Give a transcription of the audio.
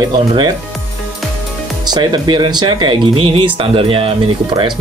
White on red. Side appearance-nya kayak gini, ini standarnya Mini Cooper S.